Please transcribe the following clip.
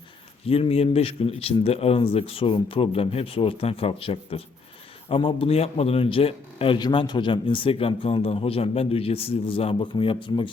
20-25 gün içinde aranızdaki sorun, problem hepsi ortadan kalkacaktır. Ama bunu yapmadan önce Ercüment Hocam Instagram kanalından "Hocam, ben de ücretsiz yıldızname bakımı yaptırmak